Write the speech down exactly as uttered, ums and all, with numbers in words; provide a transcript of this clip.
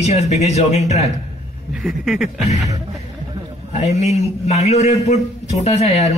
Asia's biggest jogging track. I mean, Mangalore Airport छोटा सा है यार।